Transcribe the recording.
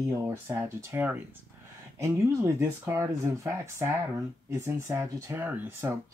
Leo or Sagittarius. And usually this card is, in fact, Saturn is in Sagittarius. So